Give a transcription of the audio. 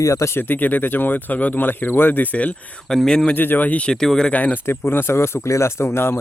आता शेती केली त्याच्यामुळे सगळं तुम्हाला हिरवळ दिसेल, पण मेन म्हणजे जेव्हा ही शेती वगैरे काय नसते, पूर्ण सगळं सुकलेलं असतं उन्हाळ्यामध्ये.